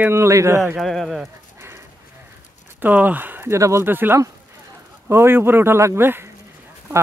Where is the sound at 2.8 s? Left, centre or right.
Right.